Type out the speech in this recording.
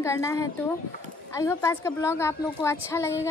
करना है। तो I hope आज का ब्लॉग आप लोग को अच्छा लगेगा।